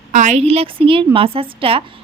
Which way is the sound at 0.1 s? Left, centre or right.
Right.